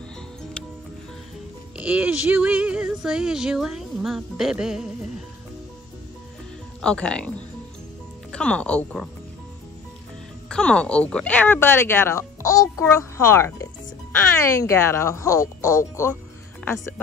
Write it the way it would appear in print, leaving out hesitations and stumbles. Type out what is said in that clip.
Is you is or is you ain't my baby? Okay. Come on, okra. Come on, okra. Everybody got a okra harvest. I ain't got a whole okra. I said,